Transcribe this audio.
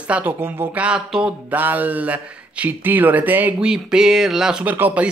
Stato convocato dal CT Lopetegui per la Supercoppa di